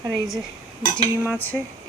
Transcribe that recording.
আর এই যে ডিম আছে।